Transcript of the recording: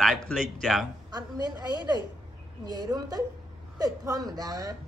ដាយភ្លេចចឹង? អត់មានអីទេនិយាយរួមទៅតិចធម្មតា។